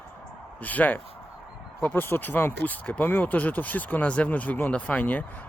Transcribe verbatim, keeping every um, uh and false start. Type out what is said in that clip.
Że po prostu odczuwają pustkę. Pomimo to, że to wszystko na zewnątrz wygląda fajnie,